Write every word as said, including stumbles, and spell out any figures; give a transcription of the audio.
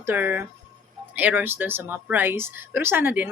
Errors doon sa mga price. Pero sana din.